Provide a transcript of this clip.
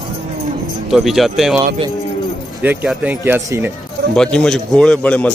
तो अभी जाते हैं वहाँ पे, देख के आते हैं क्या सीन है। बाकी मुझे घोड़े बड़े मज़े।